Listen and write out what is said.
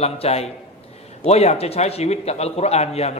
ลังใจ ว่าอยากจะใช้ชีวิตกับอัลกุรอานอย่าง